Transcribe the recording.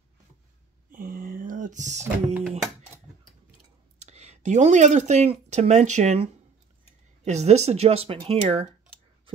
And let's see. The only other thing to mention is this adjustment here for